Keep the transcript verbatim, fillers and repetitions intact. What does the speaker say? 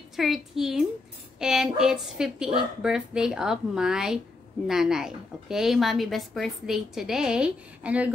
thirteen, and it's fifty-eighth birthday of my nanay. Okay, mommy best birthday today, and we're